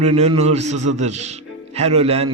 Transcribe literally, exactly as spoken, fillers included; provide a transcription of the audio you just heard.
Ömrünün hırsızıdır. Her ölen.